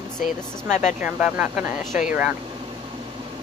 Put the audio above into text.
See, this is my bedroom, but I'm not going to show you around.